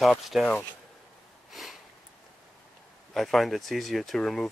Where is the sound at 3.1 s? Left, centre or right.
Centre.